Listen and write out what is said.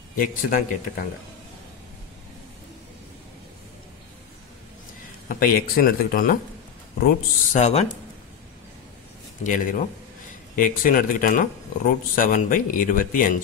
X தான் கேட்டிருக்காங்க. அப்போ எக்ஸ்ன்னு எடுத்துக்கிட்டோம்னா √7 இங்கே எழுதிடுவோம். எக்ஸ்ன்னு எடுத்துக்கிட்டோம்னா √7 பை 25.